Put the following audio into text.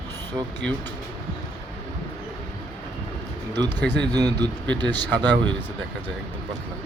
So cute. দুধ খাইছে, এই জন্য দুধ পেটে সাদা হয়ে গেছে, দেখা যায় একদম পাতলা।